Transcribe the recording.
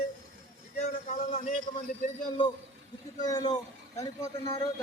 ఇటీవల కాలంలో అనేక మంది గిరిజనులు గుత్తికోయలో చనిపోతున్నారు.